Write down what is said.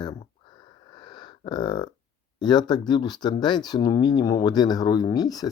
Я так дивлюсь тенденцію, ну, мінімум один герой в місяць.